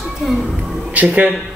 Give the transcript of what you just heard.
Chicken. Chicken.